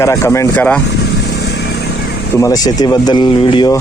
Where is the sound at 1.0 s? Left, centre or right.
Left.